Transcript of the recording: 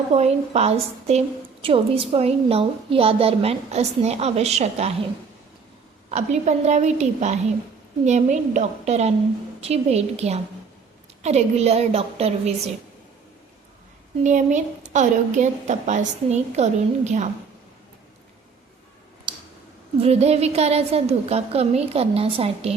.5 ते 24.9 या दरम्यान असणे आवश्यक आहे. आपली 15वी टीप आहे, नियमित डॉक्टरांची भेट घ्या. Regular doctor visit. नियमित आरोग्य तपासणी करून घ्या. हृदयविकाराचा धोका कमी करण्यासाठी.